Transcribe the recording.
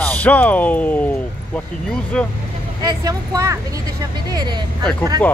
Ciao! Qualche news? Siamo qua, veniteci a vedere. Ecco qua.